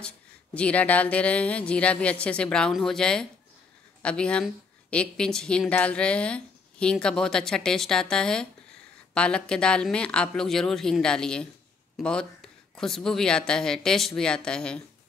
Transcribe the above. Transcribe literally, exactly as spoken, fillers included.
जीरा डाल दे रहे हैं। जीरा भी अच्छे से ब्राउन हो जाए। अभी हम एक पिंच हींग डाल रहे हैं। हींग का बहुत अच्छा टेस्ट आता है पालक के दाल में। आप लोग ज़रूर हींग डालिए, बहुत खुशबू भी आता है, टेस्ट भी आता है।